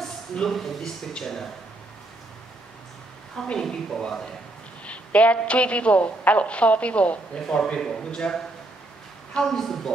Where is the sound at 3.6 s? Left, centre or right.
Centre.